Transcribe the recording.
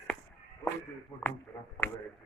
ওই যে পর্যন্ত রাস্তা হয়ে গেছে।